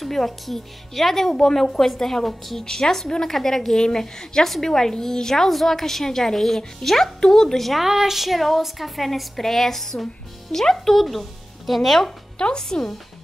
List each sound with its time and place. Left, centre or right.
0.0 s a woman's voice: centre
2.6 s a woman's voice: centre
7.8 s speech: centre
8.2 s a woman's voice: centre
11.0 s speech: centre
12.5 s speech: left